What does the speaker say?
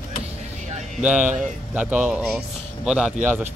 De tehát a banáti házas.